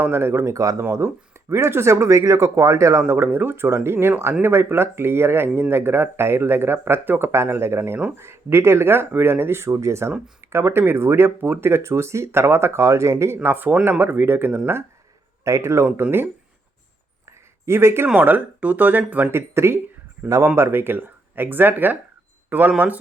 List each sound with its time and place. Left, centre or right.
0.0 s speech: right
0.5 s speech: right
0.8 s speech: right
3.1 s speech: right
7.3 s speech: right
13.4 s speech: right
15.4 s speech: right
17.2 s a sound: right
18.1 s speech: right
19.3 s speech: right
20.6 s speech: right